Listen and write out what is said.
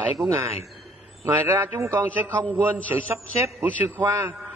Của Ngài. Ngoài ra chúng con sẽ không quên sự sắp xếp của sư Khoa.